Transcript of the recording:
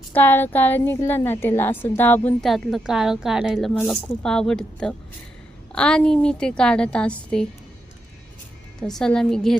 काळं काळं निघलं ना, त्याला असं दाबून त्यातलं काळं काढायला मला खूप आवडतं आणि मी ते काढत असते. तर चला, मी घेत.